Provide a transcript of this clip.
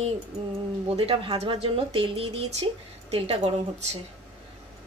বোঁদেটা ভাজবার জন্য তেল দিয়ে দিয়েছি, তেলটা গরম হচ্ছে।